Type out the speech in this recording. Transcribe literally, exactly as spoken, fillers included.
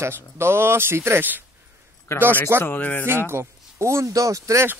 Dos y tres. Dos, cuatro, cinco. Un, dos, tres.